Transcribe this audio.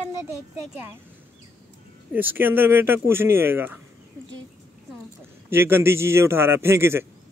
अंदर देखते क्या है? इसके अंदर बेटा कुछ नहीं होएगा। ये गंदी चीजें उठा रहा है, फेंक इसे।